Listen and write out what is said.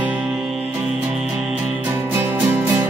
(no speech)